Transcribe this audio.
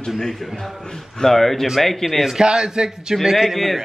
Jamaican. No, Jamaican is... It's kind of like Jamaican immigrant.